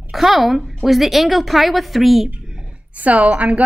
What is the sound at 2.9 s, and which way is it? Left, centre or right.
Speech, right.